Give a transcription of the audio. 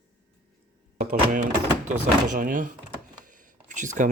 Do zaparzania wciskamy.